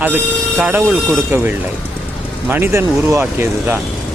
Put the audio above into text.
அது கடவுள் கொடுக்கவில்லை, மனிதன் உருவாக்கியதுதான்.